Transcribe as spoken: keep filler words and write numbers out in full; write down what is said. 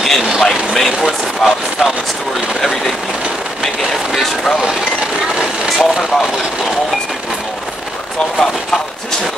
Again, like the main course is about is telling the story of everyday people, making information relevant, talking about what, what homeless people are going through, talking about what politicians